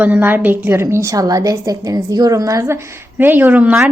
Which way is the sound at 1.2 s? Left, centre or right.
Right.